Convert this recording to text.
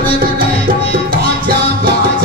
बाजा।